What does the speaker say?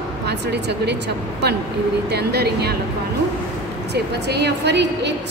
પાંસઠ છગડે 56, એવી રીતે અંદર અહીંયા લખવાનું છે. પછી અહીંયા ફરી એ જ.